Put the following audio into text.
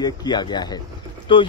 किया गया है। तो।